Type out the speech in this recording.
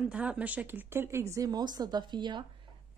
عندها مشاكل كالإكزيما والصدفية.